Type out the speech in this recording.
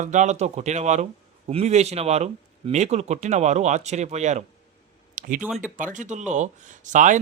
కర్రాలతో కొట్టినవారు, ఉమ్మివేసిన వారు, మేకులు కొట్టినవారు ఆశ్చర్యపోయారు. ఇటువంటి పరిస్థితుల్లో సాయం.